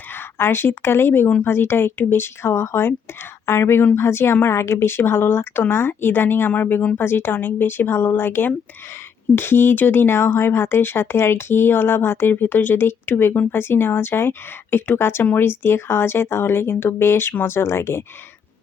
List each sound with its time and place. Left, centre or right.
0.1 s speech: left